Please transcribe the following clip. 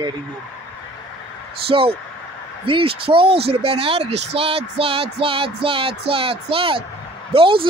Them. So these trolls that have been at it, just flag, flag, flag, flag, flag, flag. Those